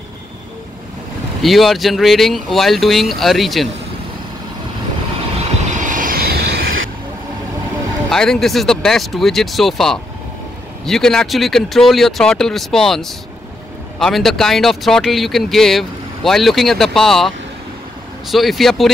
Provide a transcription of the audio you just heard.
you are generating while doing a regen. I think this is the best widget so far. You can actually control your throttle response. I mean the kind of throttle you can give while looking at the power. So if you are putting